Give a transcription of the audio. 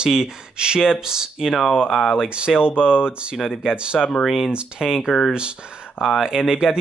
See ships, like sailboats, they've got submarines, tankers, and they've got